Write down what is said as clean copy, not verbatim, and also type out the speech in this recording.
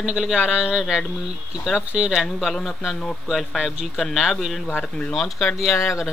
निकल के आ रहा है Redmi की तरफ से। Redmi वालों ने अपना Note 12 5G का नया वेरिएंट भारत में लॉन्च कर दिया है। अगर